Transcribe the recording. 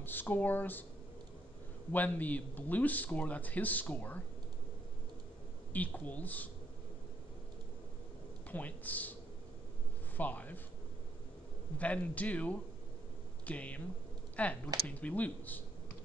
Scores. When the blue score, that's his score, equals points 5, then do game end, which means we lose.